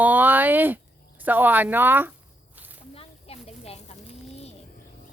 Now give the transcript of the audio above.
ยสะอ่อนเนาะ กำลังแก้มแดงๆกับนี่